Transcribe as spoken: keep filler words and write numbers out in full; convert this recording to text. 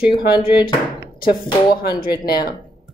two hundred to four hundred now.